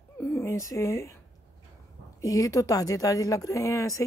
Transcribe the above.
में से ये तो ताज़े ताज़े लग रहे हैं ऐसे।